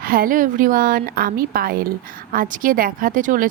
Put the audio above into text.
Hello everyone, আমি পায়েল। আজকে দেখাতে চলেছি।